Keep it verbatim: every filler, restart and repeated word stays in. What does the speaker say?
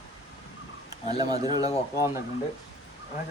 നല്ല മധുരമുള്ള കൊക്കോ വന്നിട്ടുണ്ട്.